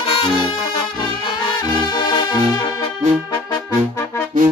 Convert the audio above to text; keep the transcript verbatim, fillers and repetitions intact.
(no speech)